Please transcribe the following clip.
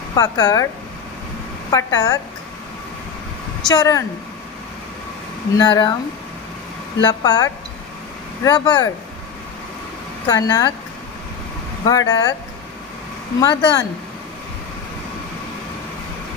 पकड़, पटक, चरण, नरम, लपट, रबड़, कनक, भड़क, मदन।